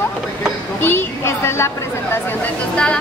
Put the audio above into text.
Y esta es la presentación de tostada.